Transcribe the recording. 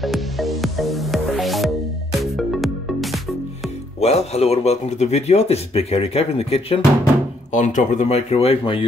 Well, hello and welcome to the video. This is Big Hairy Kev in the kitchen. On top of the microwave, my